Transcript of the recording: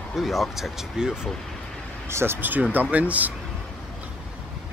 Look at the architecture, beautiful. Just have some stew and dumplings.